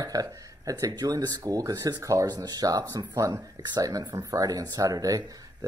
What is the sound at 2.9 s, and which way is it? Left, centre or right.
Speech, right.